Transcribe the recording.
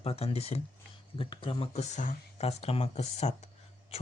पळताना दिसेल. गट क्रमांक 6, तास क्रमांक 7.